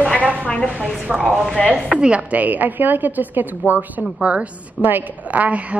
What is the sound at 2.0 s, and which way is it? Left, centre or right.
A woman's voice, right.